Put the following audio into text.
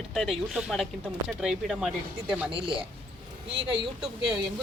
ಇಡ್ತಾ ಇದ್ದೆ. ಯೂಟ್ಯೂಬ್ ಮಾಡೋಕ್ಕಿಂತ ಮುಂಚೆ ಡ್ರೈ ಬೀಡ ಮಾಡಿ ಇಡ್ತಿದ್ದೆ ಮನೇಲಿ. ಈಗ ಯೂಟ್ಯೂಬ್ಗೆ ಹೆಂಗು.